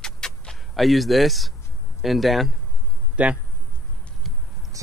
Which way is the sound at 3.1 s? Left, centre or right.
Right.